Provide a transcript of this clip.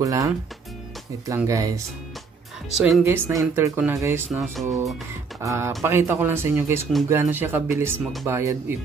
Ko lang. Wait lang guys. So yun guys, na-enter ko na guys, no. So pakita ko lang sa inyo guys kung gaano siya kabilis magbayad.